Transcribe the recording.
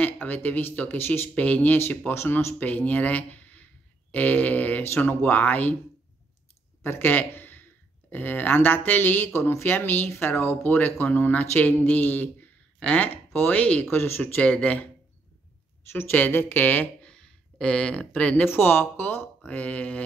Avete visto che si spegne, si possono spegnere e sono guai, perché andate lì con un fiammifero oppure con un accendi, poi cosa succede? Succede che prende fuoco.